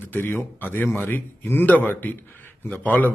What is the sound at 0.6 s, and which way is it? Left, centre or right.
A man's voice, left.